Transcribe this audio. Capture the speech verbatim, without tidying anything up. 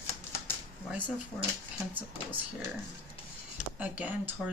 Why is the Four of Pentacles here? Again, Taurus.